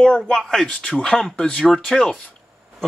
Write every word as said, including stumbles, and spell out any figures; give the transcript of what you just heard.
Four wives to hump as your tilth.